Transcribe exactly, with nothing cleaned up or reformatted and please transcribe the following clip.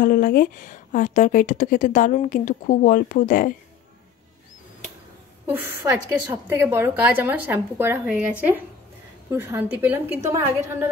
ভালো লাগে। আর তরকারিটা তো খেতে দারুণ, কিন্তু খুব অল্প দেয়। উফ, আজকে সব থেকে বড় কাজ আমার শ্যাম্পু করা হয়ে গেছে, পুরো শান্তি পেলাম। কিন্তু আমার আগে ঠান্ডা।